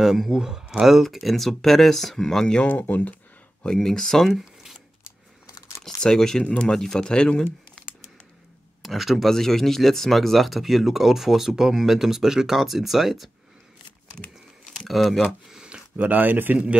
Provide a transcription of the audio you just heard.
Hulk, Enzo Perez, Magnan und Heung-min Son. Ich zeige euch hinten nochmal die Verteilungen. Ja, stimmt, was ich euch nicht letztes Mal gesagt habe, hier Look out for Super Momentum Special Cards inside. Ja, wenn wir da eine finden.